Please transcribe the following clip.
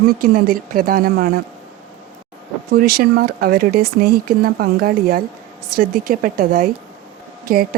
നിർമ്മിക്കുന്നതിൽ പ്രധാനമാണ്. പുരുഷന്മാർ അവരുടെ സ്നേഹിക്കുന്ന പങ്കാളിയാൽ ശ്രദ്ധിക്കപ്പെട്ടതായി കേട്ട.